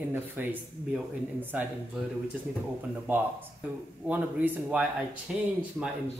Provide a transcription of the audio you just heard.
Interface built in inside inverter. We just need to open the box. So one of the reasons why I changed my